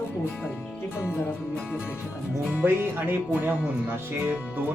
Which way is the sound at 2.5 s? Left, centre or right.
Right.